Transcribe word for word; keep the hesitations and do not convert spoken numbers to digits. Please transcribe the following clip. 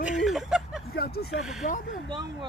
You got yourself a brother? Don't worry.